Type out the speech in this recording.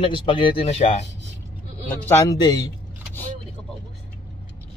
Nag-spaghetti na siya. Nag-Sunday. Uy, hindi ko pa ubos.